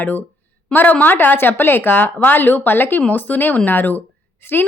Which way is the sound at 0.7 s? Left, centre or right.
Left.